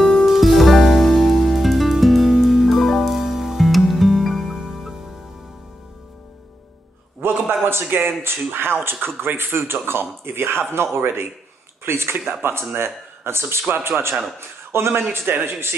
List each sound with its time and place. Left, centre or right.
0.0 s music: centre
7.2 s a sound: right
8.2 s speech: right